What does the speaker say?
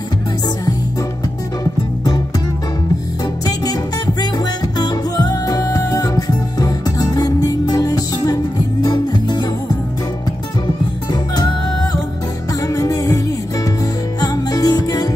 My side. Take it everywhere I walk. I'm an Englishman in New York. Oh, I'm an alien. I'm a legal.